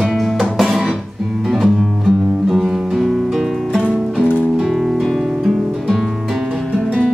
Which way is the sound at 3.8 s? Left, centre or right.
Right.